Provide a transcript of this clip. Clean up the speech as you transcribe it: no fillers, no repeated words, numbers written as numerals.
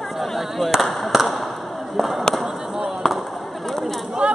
I quit.